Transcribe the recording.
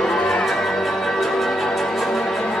(no speech)